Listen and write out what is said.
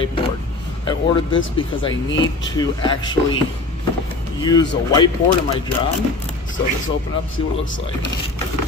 Whiteboard. I ordered this because I need to actually use a whiteboard in my job. So let's open up, see what it looks like.